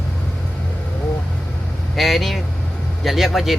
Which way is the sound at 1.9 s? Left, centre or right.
Centre.